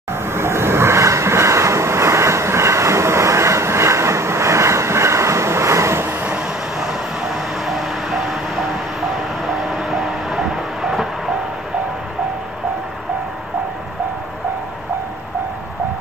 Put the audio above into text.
(no speech)